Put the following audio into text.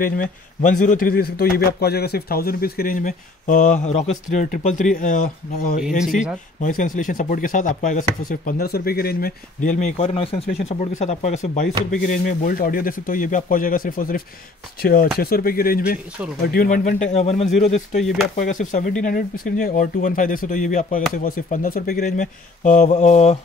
Range में। 103 दे सकते हो, ये भी आपको आ जाएगा सिर्फ 1000 रुपीज़ के रेंज में। Rockerz 333 ANC noise cancellation support के साथ आपको आएगा सिर्फ और सिर्फ 1500 रुपये की रेंज में। रियलमी एक और noise cancellation support के साथ आपको आएगा सिर्फ 2200 रुपये की रेंज में। बोल्ट ऑडियो दे सकते हो, ये भी आपको आ जाएगा सिर्फ और सिर्फ 600 रुपये की रेंज में। और ट्यून 110 दे सकते हो, ये भी आपको आएगा सिर्फ 1700 रुपीज़ की रेंज में। और 215 दे सकते हो, ये भी आपको आएगा सिर्फ और सिर्फ 1500 रुपये की रेंज में।